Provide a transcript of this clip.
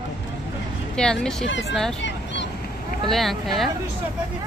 Gəlmişik qızlar Quluyankaya.